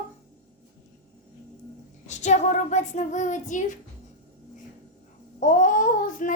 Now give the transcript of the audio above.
Ще горобець не вилетів. О,